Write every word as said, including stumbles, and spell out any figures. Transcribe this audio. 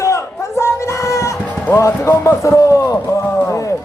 감사합니다. 와, 뜨거운 박수로. 네.